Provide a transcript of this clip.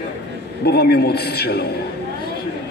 Bo wam ją odstrzelą.